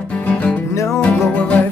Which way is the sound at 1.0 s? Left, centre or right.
Left.